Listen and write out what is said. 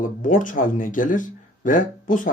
Borç haline gelir ve bu